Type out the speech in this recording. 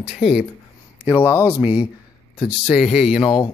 Tape, it allows me to say, hey, you know,